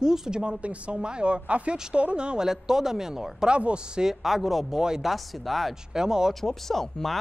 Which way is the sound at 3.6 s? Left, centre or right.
Right.